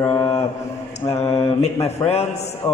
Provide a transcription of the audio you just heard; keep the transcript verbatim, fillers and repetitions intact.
uh, uh, meet my friends.